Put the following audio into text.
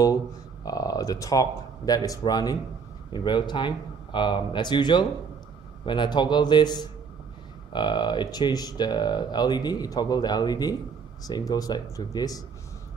The torque that is running in real time. As usual, when I toggle this, it changed the LED, it toggled the LED. Same goes like to this.